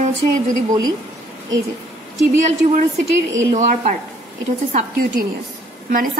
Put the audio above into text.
হচ্ছে যদি বলি, এই যে টিবিয়াল টিউবারোসিটির এই লোয়ার পার্ট, এটা হচ্ছে সাবকিউটেনিয়াস, মানে।